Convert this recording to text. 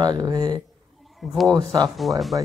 जो है वो साफ़ हुआ है भाई।